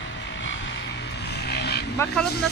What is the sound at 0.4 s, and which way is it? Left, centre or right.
Vehicle, left.